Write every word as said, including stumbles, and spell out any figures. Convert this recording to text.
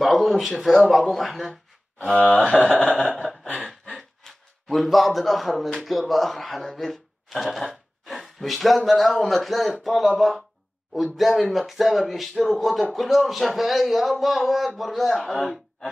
بعضهم شافعية وبعضهم أحناف. آه. والبعض الآخر مالكية والبعض الآخر حنابلة. مش لازم أول ما تلاقي الطلبة قدام المكتبة بيشتروا كتب كلهم شافعية، الله أكبر، لا يا حبيبي.